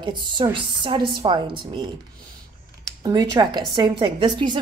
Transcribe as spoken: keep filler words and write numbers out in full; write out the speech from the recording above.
It's so satisfying to me. Mood tracker, same thing. This piece of